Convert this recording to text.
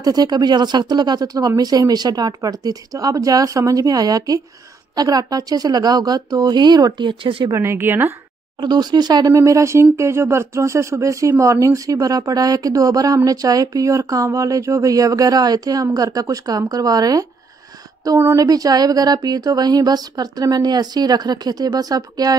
थे, कभी ज़्यादा सख्त लगाते थे तो मम्मी से हमेशा डांट पड़ती थी। तो अब ज़्यादा समझ में आया कि अगर आटा अच्छे से लगा होगा तो ही रोटी अच्छे से बनेगी, है ना। और दूसरी साइड में मेरा सिंक के जो बर्तनों से सुबह से मॉर्निंग से भरा पड़ा है कि दो बार हमने चाय पी और काम वाले जो भैया वगैरह आए थे, हम घर का कुछ काम करवा रहे हैं, तो उन्होंने भी चाय वगैरह पी, तो वहीं बस बर्तन मैंने ऐसे ही रख रखे थे। बस अब क्या।